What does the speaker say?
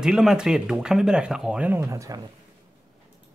Till de här tre, då kan vi beräkna arean av den här triangeln.